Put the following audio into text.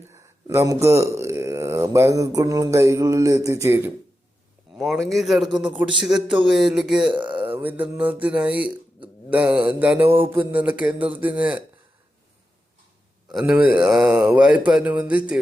നമുക്ക് ബാങ്ക് അക്കൗണ്ടിലും കൈകളിൽ എത്തിച്ചേരും. മുടങ്ങിക്കിടക്കുന്ന കുടിശ്ശിക തുകയിലേക്ക് വിതരണത്തിനായി ധനവകുപ്പ് ഇന്നലെ കേന്ദ്രത്തിന് വായ്പ അനുമതി.